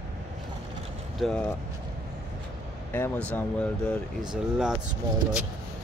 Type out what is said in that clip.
The Amazon welder is a lot smaller.